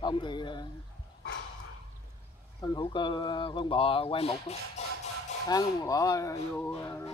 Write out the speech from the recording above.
Không thì phân hữu cơ, phân bò quay mục tháng bỏ vô.